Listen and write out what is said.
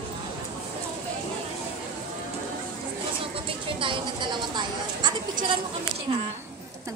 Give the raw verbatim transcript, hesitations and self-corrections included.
Tapos magpa-picture tayo ng dalawa tayo. Ate, picturean mo kami, ha?